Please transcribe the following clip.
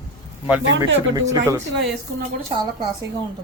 Multi mixed colours. ఇలా వేసుకున్నా కూడా చాలా క్లాసీగా ఉంటుంది.